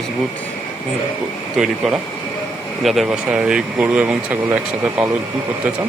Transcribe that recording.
মজবুত তৈরি করা। যাদের বাসায় এই গরু এবং ছাগল একসাথে পালন করতে চান।